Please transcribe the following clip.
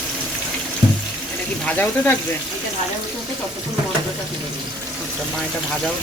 এটা কি ভাজা হতে থাকবে? এটা ভাজা হতে হতে ততক্ষণ মশলাটা করে দিই। আচ্ছা মা, এটা ভাজা।